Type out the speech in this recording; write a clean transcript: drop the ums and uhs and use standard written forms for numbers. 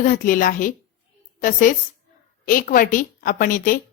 घातलेला आहे. तसेच 1 वाटी आपण इथे